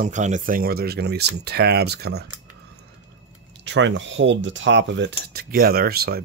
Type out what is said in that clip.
Some kind of thing where there's going to be some tabs kind of trying to hold the top of it together. So I